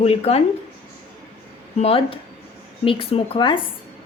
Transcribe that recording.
ગુલકંદ, મધ, મિક્સ મુખવાસ.